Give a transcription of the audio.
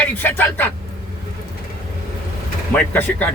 रिक्षा चालतात. मग कसे काय?